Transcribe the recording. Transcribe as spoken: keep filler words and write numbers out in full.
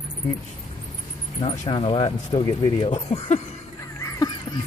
Can't not shine the light and still get video.